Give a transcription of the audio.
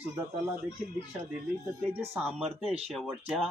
सुदत्ताला देखील दीक्षा दिली. तर ते जे सामर्थ्य आहे शेवटच्या.